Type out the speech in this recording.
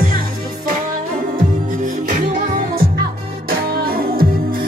Times before, you were almost out the door.